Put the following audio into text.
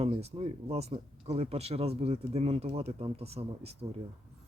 Низ. Ну і, власне, коли перший раз будете демонтувати, там та сама історія.